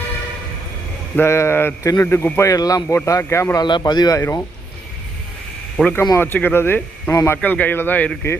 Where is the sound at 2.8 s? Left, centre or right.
Left.